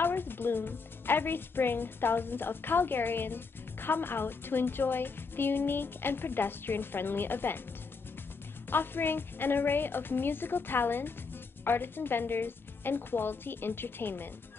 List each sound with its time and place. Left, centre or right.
0.0 s speech: left
8.6 s speech: left